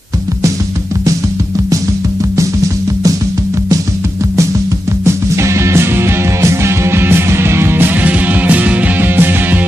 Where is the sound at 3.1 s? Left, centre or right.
Right.